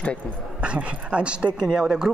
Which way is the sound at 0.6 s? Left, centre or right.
Right.